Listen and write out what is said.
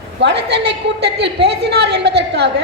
வடசென்னை கூட்டத்தில் பேசினார் என்பதற்காக.